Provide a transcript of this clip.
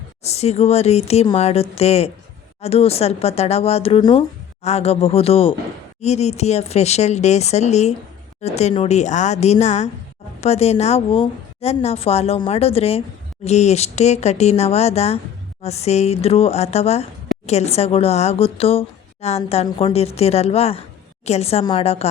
ಸಿಗುವ ರೀತಿ ಮಾಡುತ್ತೆ. ಅದು ಸ್ವಲ್ಪ ತಡವಾದ್ರೂ ಆಗಬಹುದು. ಈ ರೀತಿಯ ಸ್ಪೆಷಲ್ ಡೇಸಲ್ಲಿ ಬರುತ್ತೆ ನೋಡಿ. ಆ ದಿನ ತಪ್ಪದೆ ನಾವು ಇದನ್ನು ಫಾಲೋ ಮಾಡಿದ್ರೆ ನಮಗೆ ಎಷ್ಟೇ ಕಠಿಣವಾದ ಸಮಸ್ಯೆ ಇದ್ದರೂ ಅಥವಾ ಕೆಲಸಗಳು ಆಗುತ್ತೋ ಅಂತ ಅಂದ್ಕೊಂಡಿರ್ತೀರಲ್ವ, ಕೆಲಸ ಮಾಡೋಕೆ.